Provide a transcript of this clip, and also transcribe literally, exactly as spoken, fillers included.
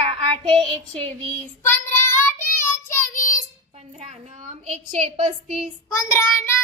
आठे एकशे वीस. पंधरा आठे एकशे वीस. पंधरा नम एकशे पस्तीस. पंधरा.